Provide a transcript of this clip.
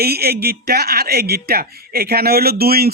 এই গিটটা আর এই গিটটা এখানে হলো 2 ইঞ্চি।